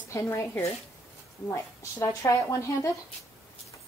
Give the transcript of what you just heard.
Pin right here. I'm like, should I try it one-handed?